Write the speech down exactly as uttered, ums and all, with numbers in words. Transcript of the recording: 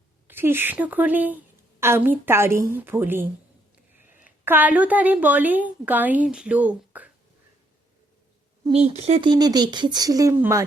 কৃষ্ণকলি আমি তারেই বলি, কালো তারে বলে গাঁয়ের লোক। মেঘলা দিনে দেখেছিলে।